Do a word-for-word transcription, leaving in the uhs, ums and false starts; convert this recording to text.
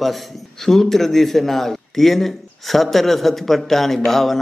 පස්සේ සූත්‍ර දේශනාවේ තියෙන සතර සතිපට්ඨානේ භාවනා.